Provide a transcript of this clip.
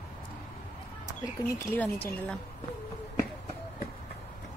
ഒരു കുഞ്ഞു കിളി വന്നിട്ടുണ്ടല്ലോ.